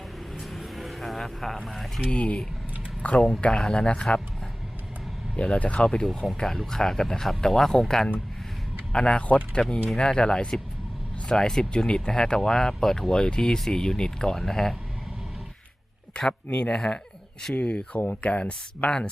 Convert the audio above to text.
พามาที่ โครงการแล้วนะครับ เดี๋ยวเราจะเข้าไปดูโครงการลูกค้ากันนะครับ แต่ว่าโครงการ อนาคตจะมีน่าจะหลายสิบ หลายสิบยูนิตนะฮะ แต่ว่าเปิดหัวอยู่ที่ 4 ยูนิตก่อนนะฮะ ครับนี่นะฮะ ชื่อโครงการบ้าน